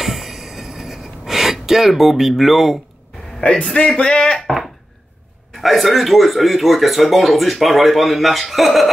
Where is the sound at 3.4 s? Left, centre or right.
Left.